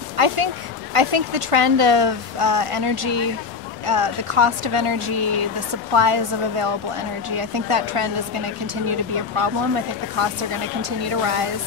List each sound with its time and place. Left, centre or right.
0.2 s speech: right